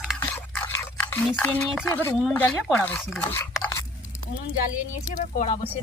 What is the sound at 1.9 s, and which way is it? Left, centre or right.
Speech, centre.